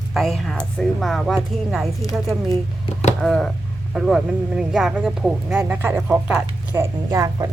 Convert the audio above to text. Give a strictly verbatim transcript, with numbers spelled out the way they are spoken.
ไปหาซื้อมาว่าที่ไหนที่เขาจะมีเอ่ออร่อยมันหนังยางก็จะผูกแน่นนะคะเดี๋ยวขอกะแกะหนังยางก่อน